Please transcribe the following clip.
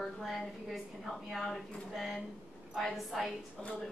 Glenn, if you guys can help me out, if you've been by the site a little bit.